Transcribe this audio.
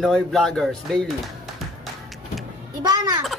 Pinoy Vloggers, Bailey. Ivana.